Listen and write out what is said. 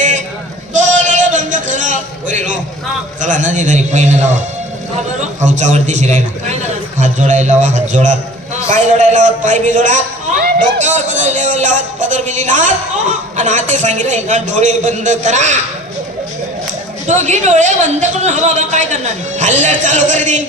दोन डोळे बंद करा. बरे नो. हा. चला नदी तरी पैन लावा. का बरं? हौचावरती शिरायला. काय करा? हात जोडायला लावा, हात जोडा. पाय जोडायला लावा, पाय बी जोडा. डोक्यावर पदर लेवायला लावा, पदर बी लिहिणार. आणि आते सांगितलं ना, डोळे बंद करा. दोघी डोळे बंद करून हा बाबा काय करणार आहे? हल्लड चालू कर देईन.